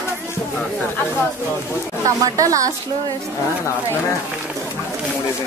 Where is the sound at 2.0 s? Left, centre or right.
Right.